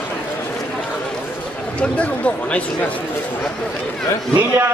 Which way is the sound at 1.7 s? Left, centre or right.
Left.